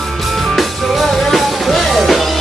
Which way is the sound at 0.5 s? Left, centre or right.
Centre.